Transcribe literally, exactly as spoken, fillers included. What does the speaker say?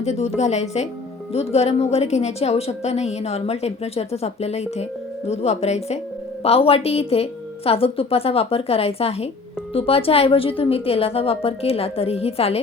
दूध घालायचे. दूध गरम वगैरे घेण्याची आवश्यकता नाही आहे, नॉर्मल टेम्परेचरचंच आपल्याला इथे दूध वापरायचे. पाव वाटी इथे साजूक तुपाचा वापर करायचा आहे. तुपाच्या ऐवजी तुम्ही तेलाचा वापर केला तरीही चालेल.